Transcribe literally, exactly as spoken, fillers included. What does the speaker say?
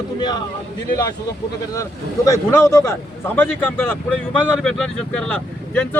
तुम्ही आ- दिलेलं आश्वासन पूर्ण करणार, तो काही गुन्हा होतो का? सामाजिक काम करा. पुढे विमा जर भेटला नाही शेतकऱ्याला, त्यांचं.